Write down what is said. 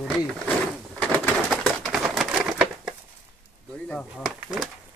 দড়ি। দড়ি লাগবে। হ্যাঁ।